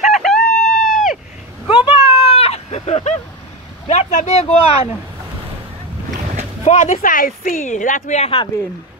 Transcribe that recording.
Goodbye! That's a big one. For the size C that we are having.